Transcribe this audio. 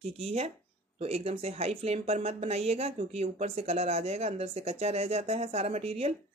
की है। तो एकदम से हाई फ्लेम पर मत बनाइएगा क्योंकि ऊपर से कलर आ जाएगा, अंदर से कच्चा रह जाता है सारा मटेरियल।